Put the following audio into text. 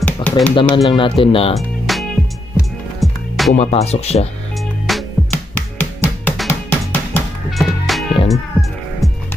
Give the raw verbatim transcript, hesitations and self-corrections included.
Pakiramdaman lang natin na pumapasok siya. Yan.